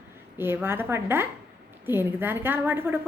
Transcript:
ఏ బాధపడ్డా దేనికి దానికి అలవాటు పడిపో.